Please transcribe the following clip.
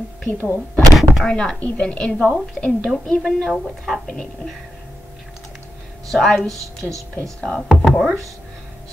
People that are not even involved and don't even know what's happening. So I was just pissed off, of course.